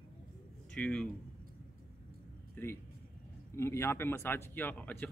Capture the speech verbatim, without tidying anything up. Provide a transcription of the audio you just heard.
two, three. यहाँ पे massage किया अच्छे।